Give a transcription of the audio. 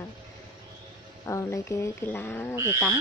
Lấy cái lá về tắm.